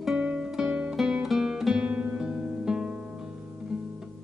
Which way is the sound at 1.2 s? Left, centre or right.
Centre.